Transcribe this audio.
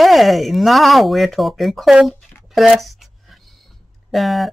Now we're talking cold pressed.